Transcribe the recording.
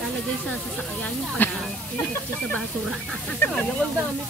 Lalagay sa sasakyan yung pala, iikot sa basura. Sayang, ang dami.